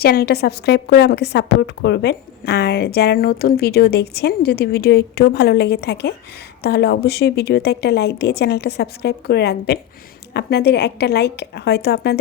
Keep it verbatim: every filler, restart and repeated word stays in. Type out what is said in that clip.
চ্যানেলটা সাবস্ক্রাইব করে আমাকে সাপোর্ট করবেন। আর যারা নতুন ভিডিও দেখছেন, যদি ভিডিও একটুও ভালো লেগে থাকে তাহলে অবশ্যই ভিডিওতে একটা লাইক দিয়ে চ্যানেলটা সাবস্ক্রাইব করে রাখবেন। আপনাদের একটা লাইক হয়তো আপনাদের।